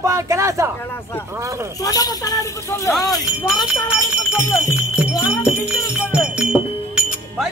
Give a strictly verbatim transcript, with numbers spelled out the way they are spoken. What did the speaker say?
கலாசா. தொடப்பத்தால அடிப்பு சொல்லு, மரத்தால அடிப்பு சொல்லு, மரம் பிஞ்சிரு சொல்லு.